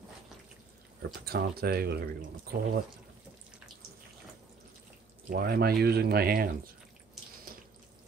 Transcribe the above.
Or picante, whatever you want to call it. Why am I using my hands?